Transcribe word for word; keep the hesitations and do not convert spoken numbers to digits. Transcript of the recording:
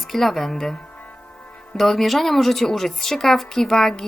Lawendy. Do odmierzania możecie użyć strzykawki, wagi.